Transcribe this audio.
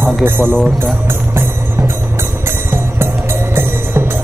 आगे फॉलोअर्स हैं।